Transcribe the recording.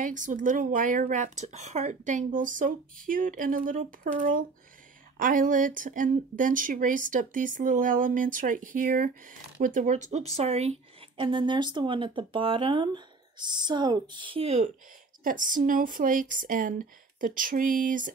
With little wire wrapped heart dangles, so cute, and a little pearl eyelet. And then she raised up these little elements right here with the words, oops, sorry. And then there's the one at the bottom. So cute. It's got snowflakes and the trees.